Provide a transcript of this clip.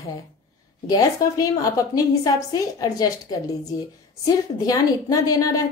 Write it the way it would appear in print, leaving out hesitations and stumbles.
है। गैस का फ्लेम आप अपने हिसाब से एडजस्ट कर लीजिए। सिर्फ ध्यान इतना देना रहता।